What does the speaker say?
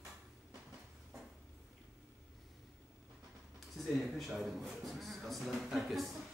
Siz en yakın şahidim olacaksınız. Aslında herkes.